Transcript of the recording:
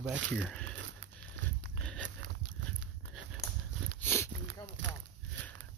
Back here. Where you coming from?